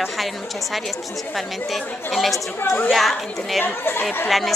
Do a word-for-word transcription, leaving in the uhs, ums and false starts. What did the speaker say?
Trabajar en muchas áreas, principalmente en la estructura, en tener eh, planes.